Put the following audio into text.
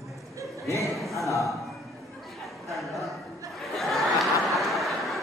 Ne, ano? Ano?